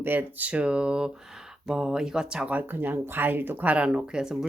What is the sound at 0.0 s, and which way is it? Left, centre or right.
Speech, right.